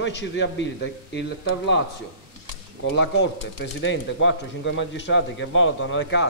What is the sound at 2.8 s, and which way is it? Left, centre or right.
Speech, left.